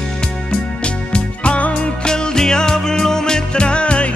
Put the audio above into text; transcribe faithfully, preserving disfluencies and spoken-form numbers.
Aunque el diablo me traiga.